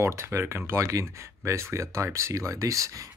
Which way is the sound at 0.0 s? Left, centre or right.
Right.